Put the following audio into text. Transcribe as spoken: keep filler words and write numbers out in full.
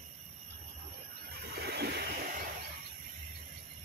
(no speech)